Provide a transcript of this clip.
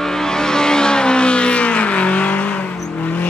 (no speech)